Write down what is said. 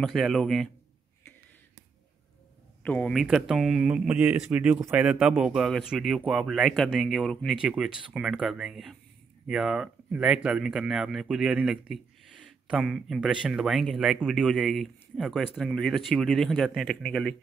मसले हल हो गए हैं। तो उम्मीद करता हूँ मुझे इस वीडियो को फ़ायदा तब होगा अगर इस वीडियो को आप लाइक कर देंगे और नीचे कोई अच्छा से कमेंट कर देंगे, या लाइक लाजमी करना है आपने, कोई देर नहीं लगती, तो हम इम्प्रेशन दबाएंगे, लाइक वीडियो हो जाएगी। अगर इस तरह की मज़ीद अच्छी वीडियो देखना चाहते हैं टेक्निकली।